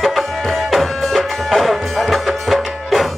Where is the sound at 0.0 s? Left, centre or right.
Centre.